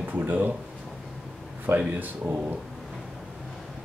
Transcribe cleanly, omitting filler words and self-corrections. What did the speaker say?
Poodle, 5 years old.